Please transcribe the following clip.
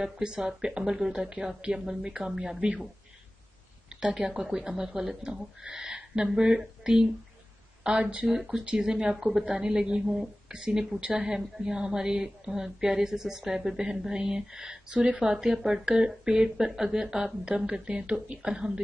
आपके साथ पे अमल करो ताकि आपकी अमल में कामयाबी हो, ताकि आपका कोई अमल गलत ना हो। नंबर 3, आज कुछ चीज़ें मैं आपको बताने लगी हूँ। किसी ने पूछा है, यहाँ हमारे प्यारे से सब्सक्राइबर बहन भाई हैं, सूरह फातिहा पढ़कर पेट पर अगर आप दम करते हैं तो अल्हम्दुलिल्लाह।